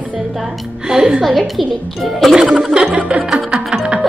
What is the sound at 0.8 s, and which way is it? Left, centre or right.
Speech, right.